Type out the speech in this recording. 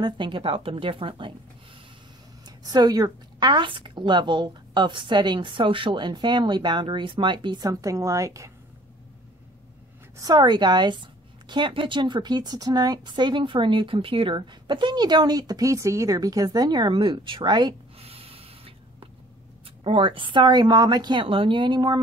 To think about them differently. So your ask level of setting social and family boundaries might be something like, sorry guys, can't pitch in for pizza tonight, saving for a new computer. But then you don't eat the pizza either, because then you're a mooch, right? Or, sorry mom, I can't loan you any more